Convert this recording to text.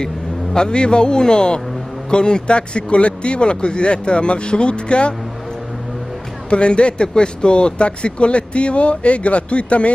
Arriva uno con un taxi collettivo, la cosiddetta marshrutka, prendete questo taxi collettivo e gratuitamente.